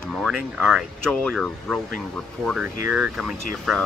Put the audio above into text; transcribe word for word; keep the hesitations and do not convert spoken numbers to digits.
Morning. All right, Joel, your roving reporter here, coming to you from